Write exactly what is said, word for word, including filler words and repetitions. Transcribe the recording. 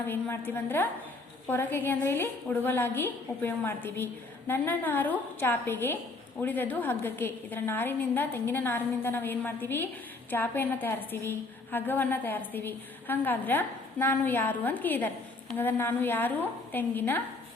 ಏನು ಮಾಡ್ತೀವಂದ್ರೆ ಪೊರಕೆಗೆ ಅಂದರೆ ಇಲ್ಲಿ ಉಡುಗೊಲಾಗಿ ಉಪಯೋಗ ಮಾಡ್ತೀವಿ. ನನ್ನ ನಾರು ಚಾಪೆಗೆ, ಉಳಿದದು ಹಗ್ಗಕ್ಕೆ. ಇದರ ನಾರಿನಿಂದ, ತೆಂಗಿನ ನಾರಿನಿಂದ ನಾವು ಏನು ಮಾಡ್ತೀವಿ? ಚಾಪೆಯನ್ನು ತಯಾರಿಸ್ತೀವಿ, ಹಗ್ಗವನ್ನು ತಯಾರಿಸ್ತೀವಿ. ಹಾಗಾದ್ರೆ ನಾನು ಯಾರು ಅಂತ ಕೇಳಿದ್ದಾರೆ. ಹಾಗಾದ್ರೆ ನಾನು ಯಾರು? ತೆಂಗಿನ.